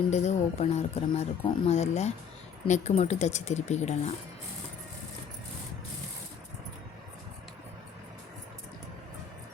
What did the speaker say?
ரெண்டு இதுவும் ஓப்பனாக இருக்கிற மாதிரி இருக்கும். முதல்ல நெக்கு மட்டும் தைச்சி திருப்பிக்கிடலாம்.